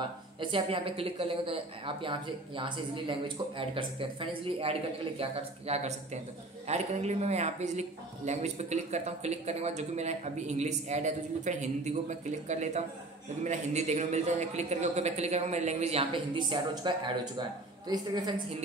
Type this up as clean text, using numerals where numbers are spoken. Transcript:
जैसे आप यहाँ पे क्लिक कर लेंगे तो आप यहाँ से इजीली लैंग्वेज को ऐड कर सकते हैं। तो friend easily add करने के लिए क्या कर सकते हैं, तो ऐड करने के लिए मैं यहाँ पे इजीली लैंग्वेज पे क्लिक करता हूँ। क्लिक करने के बाद जो कि मेरा अभी इंग्लिश ऐड है, तो फ्रेंड हिंदी को मैं क्लिक कर लेता हूँ, क्योंकि मेरा हिंदी देखने को मिलता है। क्लिक करके ओके पे क्लिक करूँगा, मेरी लैंग्वेज यहाँ पे हिंदी सेट हो चुका है, ऐड हो चुका है। तो इस तरह फ्रेंड्स हिंदी।